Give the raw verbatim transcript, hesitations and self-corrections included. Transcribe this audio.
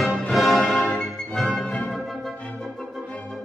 (no speech)